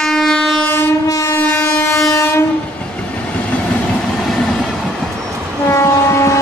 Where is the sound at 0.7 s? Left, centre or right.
Left.